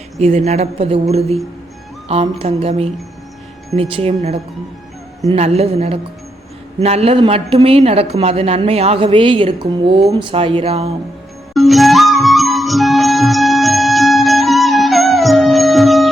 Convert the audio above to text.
இது நடப்பது உறுதி. ஆம் தங்கமே, நிச்சயம் நடக்கும். நல்லது நடக்கும். நல்லது மட்டுமே நடக்கும். அது நன்மையாகவே இருக்கும். ஓம் சாயிராம்.